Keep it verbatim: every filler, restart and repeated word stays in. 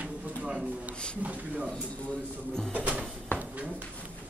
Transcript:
Клопотання апеляції товариства «Медіа К П».